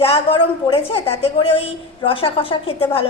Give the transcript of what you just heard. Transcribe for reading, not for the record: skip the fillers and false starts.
যা গরম পড়েছে তাতে করে ওই রসা কষা খেতে ভালো।